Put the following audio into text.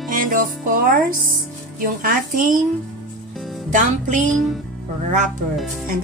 And of course, yung ating dumpling wrapper. And